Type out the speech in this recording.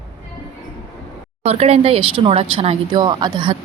ಹೊರಗಡೆಯಿಂದ ಎಷ್ಟು ನೋಡೋಕೆ ಚೆನ್ನಾಗಿದೆಯೋ ಅದು.